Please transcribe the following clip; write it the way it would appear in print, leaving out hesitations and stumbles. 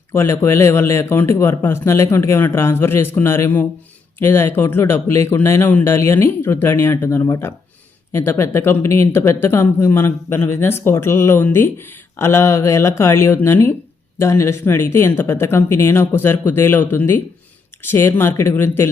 వాళ్ళు ఒకవేళ వాళ్ళ అకౌంట్కి, వారి పర్సనల్ అకౌంట్కి ఏమైనా ట్రాన్స్ఫర్ చేసుకున్నారేమో, లేదా అకౌంట్లో డబ్బు లేకుండా అయినా ఉండాలి అని రుద్రాణి అంటుందన్నమాట. ఎంత పెద్ద కంపెనీ, ఇంత పెద్ద కంపెనీ, మన బిజినెస్ కోట్లలో ఉంది, అలా ఎలా ఖాళీ అవుతుందని ధాన్యలక్ష్మి అడిగితే, ఎంత పెద్ద కంపెనీ అయినా ఒక్కోసారి కుదేలవుతుంది, షేర్ మార్కెట్ గురించి.